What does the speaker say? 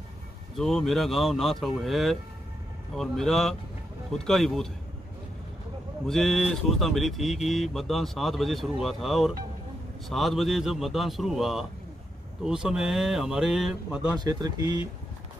जो मेरा गांव नाथराऊ है और मेरा खुद का ही बूथ है। मुझे सूचना मिली थी कि मतदान 7 बजे शुरू हुआ था और 7 बजे जब मतदान शुरू हुआ तो उस समय हमारे मतदान क्षेत्र की